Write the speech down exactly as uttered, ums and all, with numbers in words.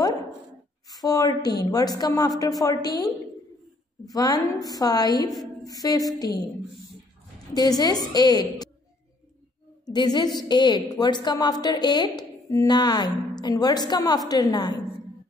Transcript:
fourteen. What's come after fourteen? one, five, fifteen. This is eight. This is eight. What's come after eight? nine. And what's come after nine?